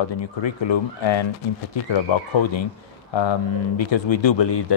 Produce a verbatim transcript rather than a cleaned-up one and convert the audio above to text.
The new curriculum and in particular about coding, um, because we do believe that.